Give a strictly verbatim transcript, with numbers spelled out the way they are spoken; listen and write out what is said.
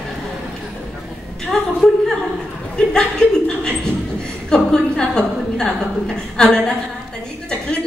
ค่ะขอบคุณค่ะขึ้นได้ขึ้นได้ ขอบคุณค่ะขอบคุณค่ะขอบคุณค่ะเอาแล้วนะคะตอนนี้ก็จะขึ้น